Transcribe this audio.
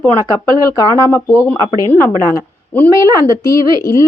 போன கப்பல்கள் காணாம போகும் அப்படின்னு நம்பினாங்க. உண்மையில அந்த தீவு.